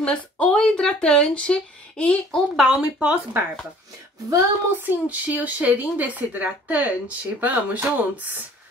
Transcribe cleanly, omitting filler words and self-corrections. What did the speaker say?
O hidratante e o balme pós-barba. Vamos sentir o cheirinho desse hidratante? Vamos juntos?